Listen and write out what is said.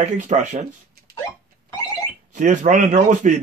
Expressions. See, it's running normal speed.